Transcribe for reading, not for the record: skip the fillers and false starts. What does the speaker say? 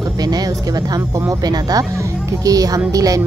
पहना है। उसके बाद हम पोमो पहना था क्योंकि हम डी लाइन।